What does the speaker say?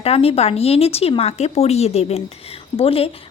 আমি বানিয়ে এনেছি, মাকে পরিয়ে দেবেন বলে।